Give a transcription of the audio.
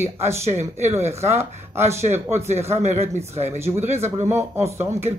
Hashem Elohecha Asher Otzecha Meret Mitzrayim. Et je voudrais simplement ensemble quelques